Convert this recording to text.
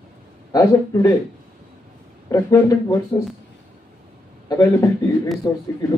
As of today, requirement versus availability resource, if you look.